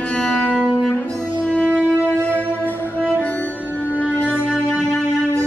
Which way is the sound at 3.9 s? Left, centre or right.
Left.